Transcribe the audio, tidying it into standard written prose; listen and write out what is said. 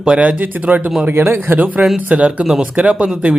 പരാജയ ചിത്രമായിട്ട് മാറുകയാണ്. Hello friends, എല്ലാവർക്കും നമസ്കാരം. അപ്പം ഇന്നത്തെ